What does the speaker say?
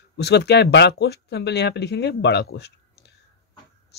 उसके बाद क्या है, बड़ा कोष्ठ, तो हम पहले यहाँ पे लिखेंगे बड़ा कोष्ठ।